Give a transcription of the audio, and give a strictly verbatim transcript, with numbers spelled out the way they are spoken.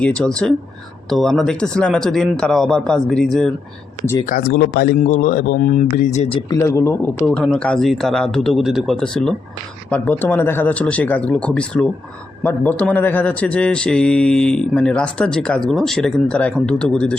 এগিয়ে চলছে। তো আমরা দেখতেছিলাম এতদিন তারা ওভারপাস ব্রিজের যে কাজগুলো, পাইলিংগুলো এবং ব্রিজের যে পিলারগুলো উপরে ওঠানোর কাজই তারা দ্রুত গতিতে করতেছিল। বাট বর্তমানে দেখা যাচ্ছিলো সেই কাজগুলো খুবই স্লো। বাট বর্তমানে দেখা যাচ্ছে যে সেই মানে রাস্তার যে কাজগুলো সেটা কিন্তু তারা এখন দ্রুত গতিতে।